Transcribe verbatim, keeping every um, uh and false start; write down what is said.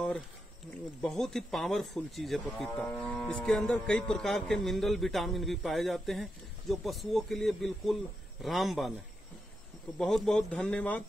और बहुत ही पावरफुल चीज है पपीता। इसके अंदर कई प्रकार के मिनरल विटामिन भी पाए जाते हैं जो पशुओं के लिए बिल्कुल रामबाण है। तो बहुत बहुत धन्यवाद।